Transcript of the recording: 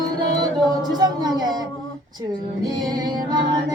들어도 주성령에 주님 안에.